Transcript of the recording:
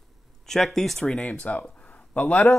Check these three names out. Liletta,